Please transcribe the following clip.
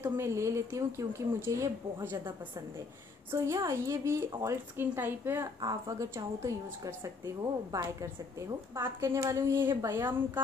तो मैं ले लेती हूँ क्योंकि मुझे ये बहुत ज़्यादा पसंद है। सो या ये भी all skin type है, आप अगर चाहो तो यूज कर सकते हो, बाय कर सकते हो। बात करने वाली हूँ ये है बयम का।